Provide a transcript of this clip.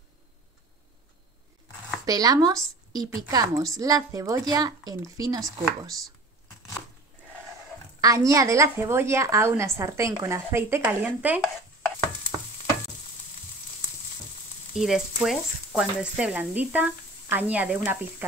Pelamos y picamos la cebolla en finos cubos. Añade la cebolla a una sartén con aceite caliente y después, cuando esté blandita, añade una pizca.